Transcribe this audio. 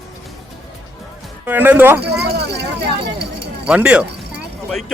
വേണ്ട, എന്തുവാ? വണ്ടിയോ? ബൈക്കോ?